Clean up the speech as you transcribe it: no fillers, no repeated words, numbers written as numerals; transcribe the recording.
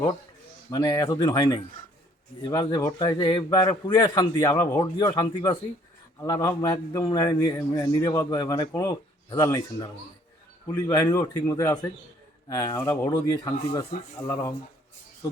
Vote মানে এতদিন হয় নাই, এবার যে ভোটটা হয়েছে এবার পুরো শান্তি, আমরা ভোট দিয়েও শান্তি পাচ্ছি। আল্লাহ রহম একদম মানে নিরাপদ, মানে কোনো ভেজাল নেই সেন্টারের মধ্যে। পুলিশ বাহিনীও ঠিক মতো আছে। হ্যাঁ, আমরা ভোটও দিয়ে শান্তি পাচ্ছি, আল্লাহ রহম।